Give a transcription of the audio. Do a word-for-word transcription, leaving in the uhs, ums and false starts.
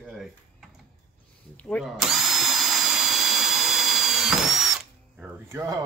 Okay. Good Wait. job. There we go.